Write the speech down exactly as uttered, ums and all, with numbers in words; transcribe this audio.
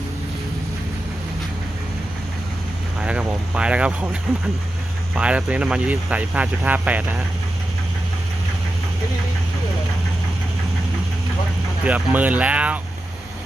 ไปแล้วครับผมไปแล้วครับผมน้ำมัน ไปแล้วตอนนี้น้ำมันอยู่ที่สามสิบห้าจุดห้าแปดนะฮะ เกือบหมื่นแล้ว